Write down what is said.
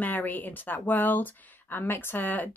Mary into that world and makes her